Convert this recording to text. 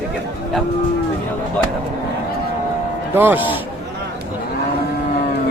10।